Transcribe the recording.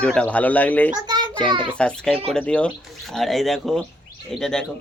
ভিডিওটা ভালো লাগলে চ্যানেলটাকে সাবস্ক্রাইব করে দিও। আর এই দেখো, এটা দেখো।